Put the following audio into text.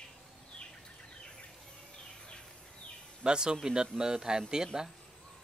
បាទសូមពិនិត្យមើលថែមទៀតបាទ។